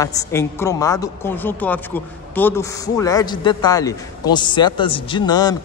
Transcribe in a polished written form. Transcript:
Em cromado, conjunto óptico todo full LED, detalhe, com setas dinâmicas.